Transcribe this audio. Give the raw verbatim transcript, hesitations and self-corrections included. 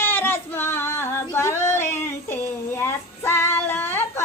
రస్మ గొల్లింటి ఎచ్చాలు.